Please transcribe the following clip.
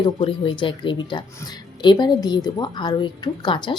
ওপরে হয়ে যায় গ্রেভিটা। এবারে দিয়ে দেবো আরও একটু কাঁচা।